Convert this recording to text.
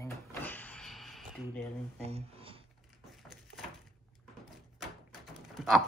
Do anything.